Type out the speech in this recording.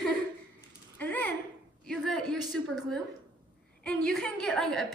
And then you get your super glue, and you can get like a